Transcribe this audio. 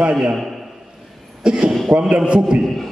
Fanya kwa muda mfupi.